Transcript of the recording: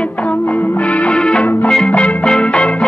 மயக்கம்.